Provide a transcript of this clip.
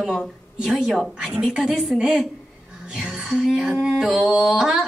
もいよいよアニメ化ですね。やっと。